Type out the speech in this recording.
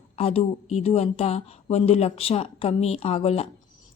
ಅದು ಇದು ಅಂತ 1 ಲಕ್ಷ ಕಮ್ಮಿ ಆಗೋಲ್ಲ.